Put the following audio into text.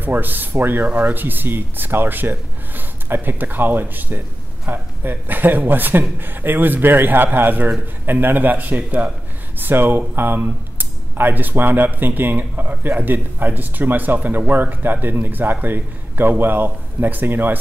Force 4-year ROTC scholarship. I picked a college that it was very haphazard, and none of that shaped up. So I just wound up thinking, I just threw myself into work. That didn't exactly go well. Next thing you know, I